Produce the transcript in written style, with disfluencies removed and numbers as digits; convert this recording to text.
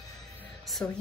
So